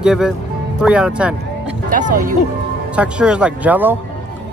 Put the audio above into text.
Give it 3 out of 10. That's all you. Texture is like jello.